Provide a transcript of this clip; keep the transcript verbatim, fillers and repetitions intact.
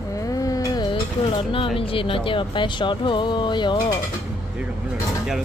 Ừ, cứ lớn nó mình gì nó chỉ là bay sót thôi yo.